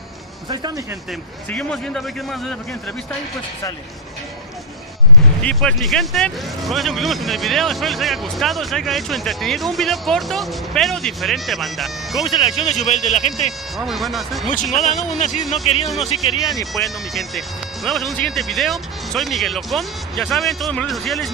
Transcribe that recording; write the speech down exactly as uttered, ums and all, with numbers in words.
Pues ahí está, mi gente. Seguimos viendo a ver qué más de la pequeña entrevista y pues sale. Y pues, mi gente, con eso concluimos con el video. Espero les haya gustado, les haya hecho entretenido. Un video corto, pero diferente, banda. ¿Cómo viste la reacción de Yubel, de la gente? No, muy buena, sí. Muy chingona, ¿no? Una sí no querían, uno sí querían. Y bueno, mi gente, nos vemos en un siguiente video. Soy Miguel Locón. Ya saben, todas mis redes sociales.